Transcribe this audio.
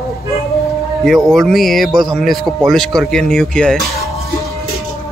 ये ओल्ड में है, बस हमने इसको पॉलिश करके न्यू किया है।